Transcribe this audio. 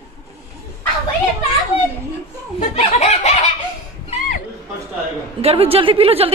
गर्वित जल्दी P low, जल्दी।